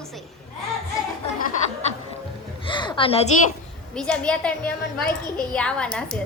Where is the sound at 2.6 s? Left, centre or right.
Centre.